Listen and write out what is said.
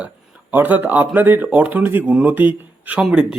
অর্থাৎ আপনাদের অর্থনৈতিক উন্নতি, সমৃদ্ধি।